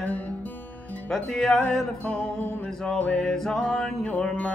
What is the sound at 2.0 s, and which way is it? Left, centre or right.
Music, left.